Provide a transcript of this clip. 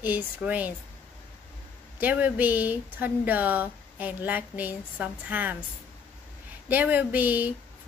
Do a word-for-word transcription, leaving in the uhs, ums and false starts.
It rains. There will be thunder and lightning sometimes. There will be.